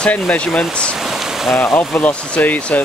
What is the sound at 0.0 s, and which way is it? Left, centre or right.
Speech, left.